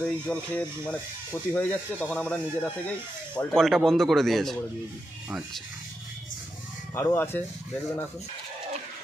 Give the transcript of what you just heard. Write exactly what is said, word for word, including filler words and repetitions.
এই জল খেয়ে মানে ক্ষতি হয়ে যাচ্ছে, তখন আমরা নিজেরা থেকেই কলটা বন্ধ করে দিয়েছি। বন্ধ করে দিয়েছি। আচ্ছা, আরও আছে, দেখবেন আসুন।